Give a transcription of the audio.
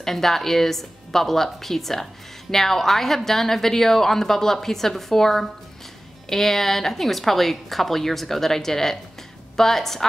And that is BubbleUp Pizza. Now, I have done a video on the BubbleUp Pizza before, and I think it was probably a couple years ago that I did it, but